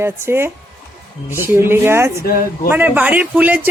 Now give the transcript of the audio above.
আছে শিউলি গাছ, মানে বাড়ির ফুলের।